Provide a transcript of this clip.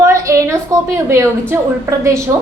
ഏനോസ്കോപ്പി ഉപയോഗിച്ച് ഉൾപ്രദേശവും